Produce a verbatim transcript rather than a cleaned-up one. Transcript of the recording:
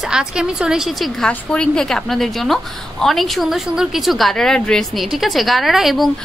আজকে আমি চলে এসেছি ঘাসফড়িং থেকে আপনাদের জন্য অনেক সুন্দর সুন্দর কিছু গারারা ড্রেস নিয়ে, ঠিক আছে? গারারা এবং